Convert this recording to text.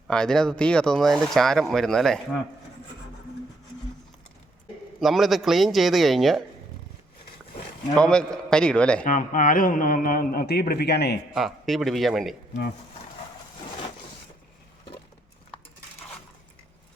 ആ, ഇതിനകത്ത് തീ കത്തുന്നതിന്റെ ചാരം വരുന്നത് അല്ലേ? ആ. നമ്മളിത് ക്ലീൻ ചെയ്ത് കഴിഞ്ഞ് ടോമ കരിയിടും അല്ലേ? ആ, അത് തീ പിടിപ്പിക്കാനേ. ആ, തീ പിടിപ്പിക്കാൻ വേണ്ടി. ആ.